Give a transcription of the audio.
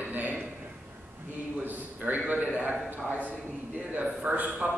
Name. He was very good at advertising. He did a first public.